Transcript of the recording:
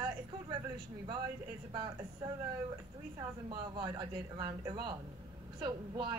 It's called Revolutionary Ride. It's about a solo 3,000-mile ride I did around Iran. So why